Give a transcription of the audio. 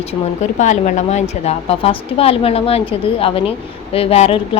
മോനക്കൊരു പാലും വെള്ളം വാങ്ങിച്ചതാണ്. അപ്പോൾ ഫസ്റ്റ് പാലും വെള്ളം വാങ്ങിച്ചത് അവന് വേറൊരു.